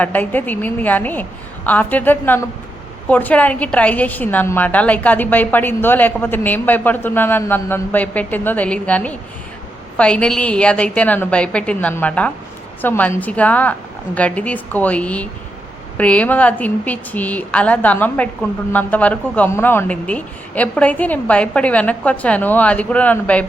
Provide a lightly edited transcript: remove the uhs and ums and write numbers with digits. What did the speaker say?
అయితే తినింది కానీ ఆఫ్టర్ that నన్ను పొడచడానికి ట్రై చేసింది అనమాట. లైక్ అది భయపడిందో లేకపోతే నేను భయపడుతున్నానని నన్ను భయపెట్టిందో తెలియదు కానీ ఫైనలీ అదైతే నన్ను భయపెట్టింది అనమాట. సో మంచిగా గడ్డి తీసుకుపోయి ప్రేమగా తినిపించి అలా దండం పెట్టుకుంటున్నంత వరకు గమ్మున ఉండింది. ఎప్పుడైతే నేను భయపడి వెనక్కి వచ్చానో అది కూడా నన్ను.